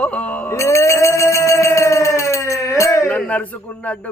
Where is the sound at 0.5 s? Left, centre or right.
Left.